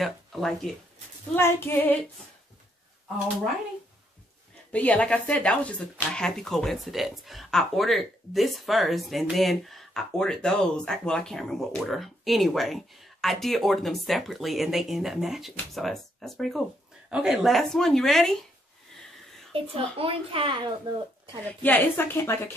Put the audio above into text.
Yep, I like it. Like it. Alrighty. But yeah, like I said, that was just a happy coincidence. I ordered this first and then I ordered those. I can't remember what order. Anyway, I did order them separately and they end up matching. So that's pretty cool. Okay, last one. You ready? It's an orange hat. I don't know what kind of. Yeah, it's like a